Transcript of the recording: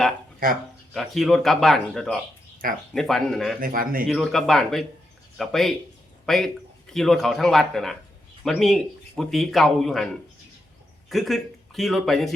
ครับ ก็ขี่รถกลับบ้านเถอะ ครับ ในฝันน่ะนะ ในฝันนี่ ขี่รถกลับบ้านไปก็ไปขี่รถเขาทั้งวัดน่ะนะมันมีกุฏิเก่าอยู่หั่นคือขี่รถไปจัง